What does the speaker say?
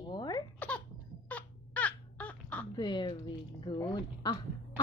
Very good. Ah.